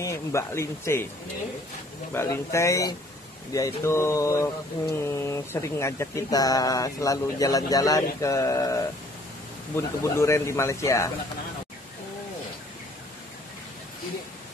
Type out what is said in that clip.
Mbak Lince. Mbak Lince dia itu sering ngajak kita selalu jalan-jalan ke kebun-kebun durian di Malaysia.